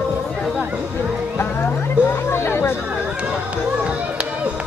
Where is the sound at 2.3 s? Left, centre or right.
Left.